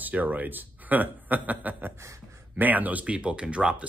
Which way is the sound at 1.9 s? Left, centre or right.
Right.